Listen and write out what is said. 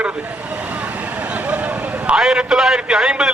1950.